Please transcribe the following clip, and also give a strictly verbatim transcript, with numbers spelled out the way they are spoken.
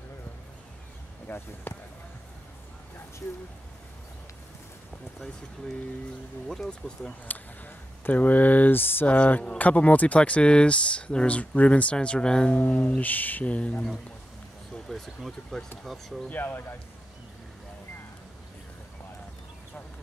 I got you. Got you. Well, basically, what else was there? There was a couple multiplexes. There was Rubinstein's Revenge and... So basic multiplex and half show. Yeah, like I.